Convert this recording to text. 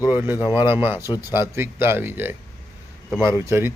એટલે તમારામાં શુદ્ધ સાત્વિકતા આવી જાય, તમારું ચરિત્ર.